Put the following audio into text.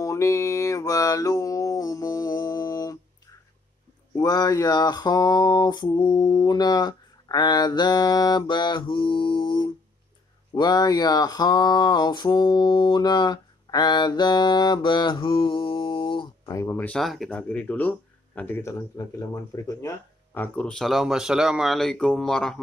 Walumu wa yakhafuna adzabahu wa yakhafuna adzabahu. Baik pemirsa, kita akhiri dulu. Nanti kita lanjut lagi halaman berikutnya. Akhirul salam, wassalamualaikum warahmatullahi.